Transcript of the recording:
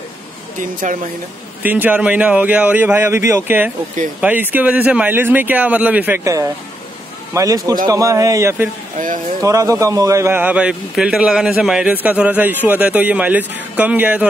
3-4 महीना। 3-4 महीना हो गया और ये भाई अभी भी ओके है। ओके। भाई इसके वजह से माइलेज में क्या मतलब इफेक्ट आया है? माइलेज कुछ कमा है या फिर आया है? थोड़ा तो कम होगा ही भाई। हाँ भाई, फिल्टर लगाने से माइलेज का थोड़ा सा इशू आता है, तो ये माइलेज कम गया है थोड़ा।